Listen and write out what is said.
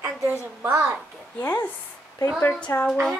And there's a mug. Yes, paper towel.